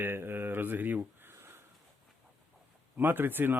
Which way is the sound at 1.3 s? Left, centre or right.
Right.